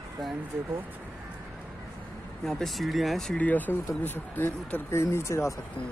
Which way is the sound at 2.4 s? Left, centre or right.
Centre.